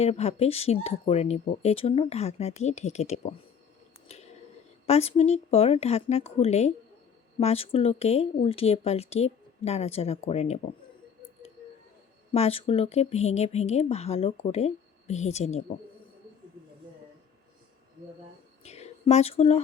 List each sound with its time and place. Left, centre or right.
0.0 s speech: left
4.9 s speech: left
12.3 s speech: left
18.6 s a sound: left